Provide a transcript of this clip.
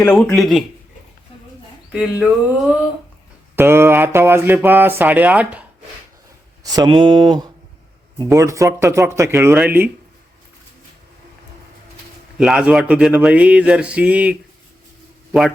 तिला उठली ती. पिल्लू. तर आता वाजले पा 8:30. समूह बोट चोकता चोकता खेळू राहिली. लाज वाटू दे ना बाई जरशी. वाट.